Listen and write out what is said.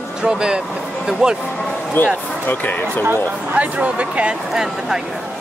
Draw the wolf. Wolf. Yes. Okay, it's a wolf. I draw the cat and the tiger.